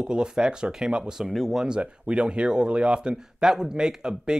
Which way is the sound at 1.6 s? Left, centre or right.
Right.